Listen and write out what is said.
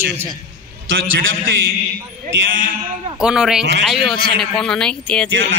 છે. તો ઝડપથી ત્યાં કોનો રેન્ક આવ્યો છે ને કોનો નહીં તે હજી.